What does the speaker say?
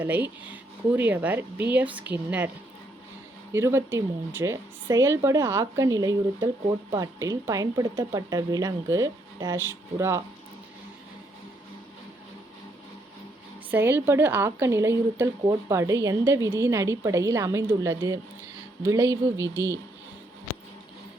கூறியவர் BF Skinner. 23. செயல்படு ஆக்க நிலையுறுத்தல் கோட்பாட்டில் பயன்படுத்தப்பட்ட விலங்கு டேஷ் புறா. செயல்படு ஆக்க நிலையுறுத்தல் கோட்பாடு எந்த விதியின் அடிப்படையில் அமைந்துள்ளது? விளைவு விதி.